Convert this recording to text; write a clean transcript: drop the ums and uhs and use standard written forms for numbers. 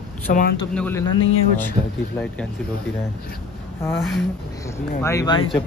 सामान तो अपने को लेना नहीं है कुछ, ताकि फ्लाइट कैंसिल होती रहे। हाँ भाई भाई।